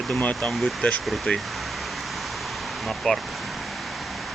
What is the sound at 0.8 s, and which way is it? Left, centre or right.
Speech, left.